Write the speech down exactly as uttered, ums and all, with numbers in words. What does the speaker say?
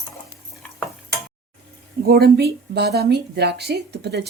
ಗೋಡಂಬಿ, ಬಾದಾಮಿ, ದ್ರಾಕ್ಷಿ ತುಪ್ಪದಲ್ಲಿ.